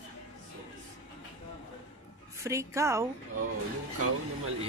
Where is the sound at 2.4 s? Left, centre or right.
Centre.